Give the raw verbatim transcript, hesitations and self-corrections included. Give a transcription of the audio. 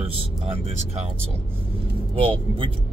On this council. Well, we.